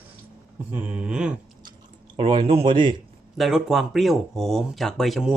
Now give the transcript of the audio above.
อร่อยนุ่มพอดี ได้รสความเปรี้ยวหอมจากใบชะมว